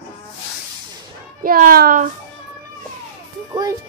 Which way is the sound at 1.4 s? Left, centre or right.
Right.